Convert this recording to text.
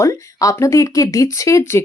আপনাদেরকে দিচ্ছে যে।